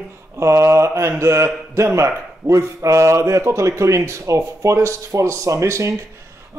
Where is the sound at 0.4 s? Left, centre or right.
Right.